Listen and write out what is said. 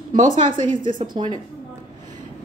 Most High said he's disappointed.